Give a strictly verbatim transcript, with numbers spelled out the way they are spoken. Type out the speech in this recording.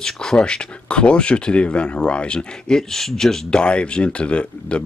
Crushed closer to the event horizon, it just dives into the, the